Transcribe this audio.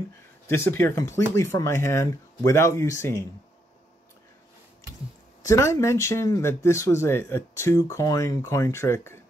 Disappear completely from my hand without you seeing. Did I mention that this was a two-coin coin trick?